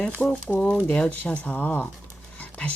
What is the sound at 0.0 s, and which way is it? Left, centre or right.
Speech, centre.